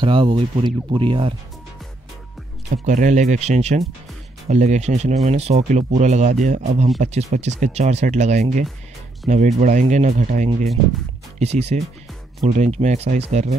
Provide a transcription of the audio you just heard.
ख़राब हो गई पूरी की पूरी यार। अब कर रहे हैं लेग एक्सटेंशन, और लेग एक्सटेंशन में मैंने 100 किलो पूरा लगा दिया। अब हम 25-25 के 4 सेट लगाएंगे, ना वेट बढ़ाएंगे ना घटाएंगे, इसी से फुल रेंज में एक्सरसाइज कर रहे हैं।